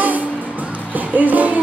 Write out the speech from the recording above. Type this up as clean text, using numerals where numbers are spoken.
Is looking.